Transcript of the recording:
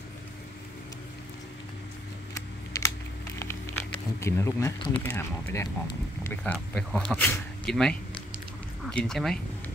ต้องกินนะลูกนะต้องรีบไปหาหมอไปแดกหอมไปขาไปคอ กินไหม กินใช่ไหม?